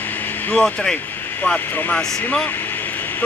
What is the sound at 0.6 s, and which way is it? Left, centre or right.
Speech, centre.